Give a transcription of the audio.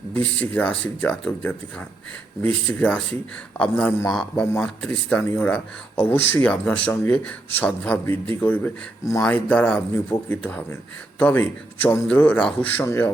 বৃশ্চিক রাশির জাতক জাতিকা। বৃশ্চিক রাশি, আপনার মা বা মাতৃস্থানীয়রা অবশ্যই আপনার সঙ্গে সদ্ভাব বৃদ্ধি করবে, মায়ের দ্বারা আপনি উপকৃত হবেন। তবে চন্দ্র রাহুর সঙ্গে।